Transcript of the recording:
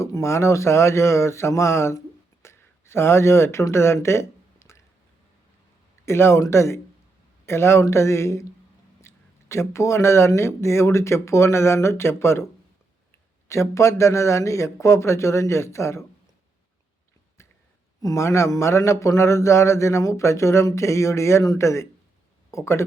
మానవ సహజం ఎట్లుంటుందంటే ఇలా ఉంటుంది. ఎలా ఉంటుంది? చెప్పు అన్నదాన్ని దేవుడు చెప్పు అన్నదాన్ని చెప్పరు, చెప్పొద్దు అన్నదాన్ని ఎక్కువ ప్రచురం చేస్తారు. మన మరణ పునరుద్ధాన దినము ప్రచురం చెయ్యుడి అని ఉంటుంది. ఒకటి.